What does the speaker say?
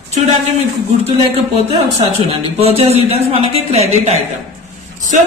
చూడండి, మీకు గుర్తు లేకపోతే ఒకసారి చూడండి. పర్చేస్ రిటర్న్స్ మనకి credit item. So.